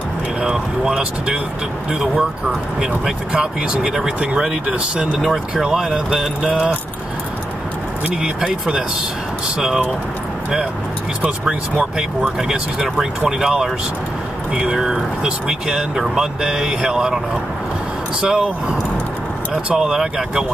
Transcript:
You know, you want us to do the work or, you know, make the copies and get everything ready to send to North Carolina, then we need to get paid for this. So, yeah, he's supposed to bring some more paperwork. I guess he's going to bring $20 either this weekend or Monday. Hell, I don't know. So that's all that I got going.